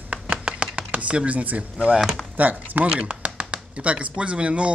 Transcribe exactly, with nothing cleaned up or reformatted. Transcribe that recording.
И все близнецы. Давай. Так, смотрим. Итак, использование нового.